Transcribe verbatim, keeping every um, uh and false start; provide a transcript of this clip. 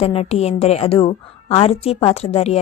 ನಟಿ ಎಂದರೆ ಅದು ಆರತಿ ಪಾತ್ರಧಾರಿಯಾಗಿ.